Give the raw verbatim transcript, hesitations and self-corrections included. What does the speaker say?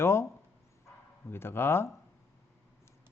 여기다가.